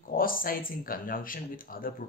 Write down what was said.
Cos sites in conjunction with other